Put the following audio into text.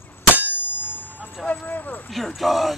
I'm done. Red River. You're done.